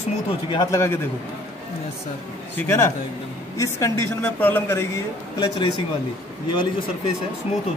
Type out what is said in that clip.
Smooth हो चुकी है, हाथ लगा के देखो। Yes sir. ठीक है ना। इस कंडीशन में प्रॉब्लम करेगी ये क्लच रेसिंग वाली, ये वाली जो सरफेस है स्मूथ हो।